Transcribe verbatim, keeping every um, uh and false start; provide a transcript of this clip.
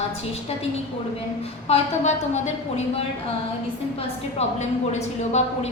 চেষ্টা তিনি করবেন। হয়তো বা তোমাদের পরিবার রিসেন্ট পাস্টে প্রবলেম করেছিল বা।